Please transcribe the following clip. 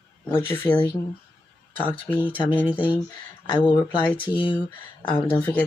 what you're feeling. Talk to me. Tell me anything. I will reply to you. Don't forget